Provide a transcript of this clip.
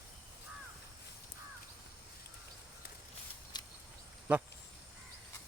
No.